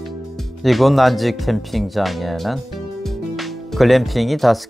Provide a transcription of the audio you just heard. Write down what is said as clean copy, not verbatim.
이곳 난지 캠핑장에는 글램핑이 5